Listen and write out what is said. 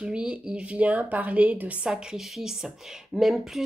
Lui, il vient parler de sacrifice, même plus.